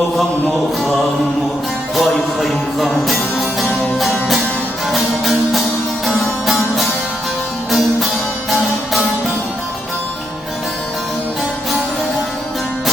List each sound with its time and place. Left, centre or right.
2.0 s music: centre